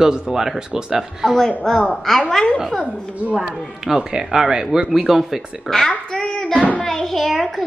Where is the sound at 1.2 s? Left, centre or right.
Centre.